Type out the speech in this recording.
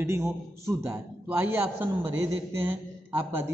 Reading हो शुद्ध आए। तो आइए option number A देखते हैं। आपका।